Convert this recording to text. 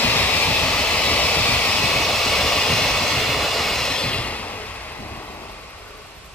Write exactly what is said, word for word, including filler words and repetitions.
(no speech)